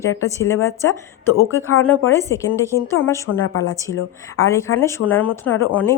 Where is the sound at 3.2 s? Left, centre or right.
Left.